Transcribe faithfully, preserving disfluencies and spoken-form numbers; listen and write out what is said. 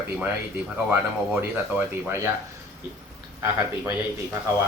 ติมายะอิติภควานโมโพธิสัตโตติมายะ อาคติมายะอิติภควา